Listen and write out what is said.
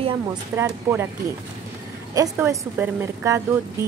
Voy a mostrar por aquí. Esto es supermercado.